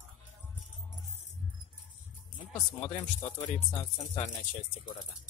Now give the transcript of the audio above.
Ну, посмотрим, что творится в центральной части города.